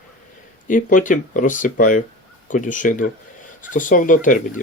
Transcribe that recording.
І потім розсипаю конюшину. Стосовно термінів.